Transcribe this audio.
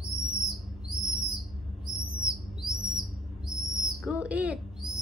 Go eat.